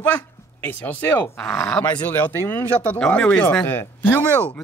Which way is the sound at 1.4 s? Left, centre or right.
Centre.